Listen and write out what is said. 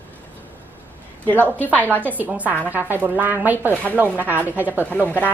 เดี๋ยวเราอบที่ไฟ 170 องศานะคะ ไฟบนล่างไม่เปิดพัดลมนะคะ หรือใครจะเปิดพัดลมก็ได้